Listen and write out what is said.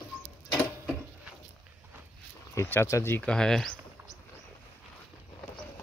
ये चाचा जी का है।